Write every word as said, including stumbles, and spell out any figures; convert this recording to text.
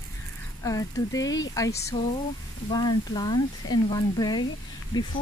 Uh, today I saw one plant and one berry. Before.